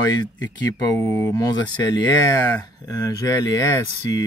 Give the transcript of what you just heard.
Equipa o Monza CLE, GLS,